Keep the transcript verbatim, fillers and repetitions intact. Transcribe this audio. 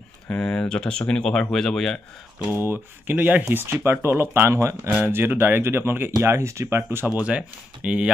যথেষ্টখিনি কভাৰ হৈ যাব ইয়াৰ। তো কিন্তু ইয়াৰ হিষ্ট্ৰী পাৰ্টটো অলপ টান হয়, যিহেতু ডাইৰেক্ট যদি আপোনালোকে ইয়াৰ হিষ্ট্ৰী পাৰ্টটো চাব যায়।